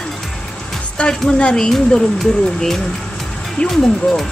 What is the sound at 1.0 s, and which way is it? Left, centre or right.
Speech, centre.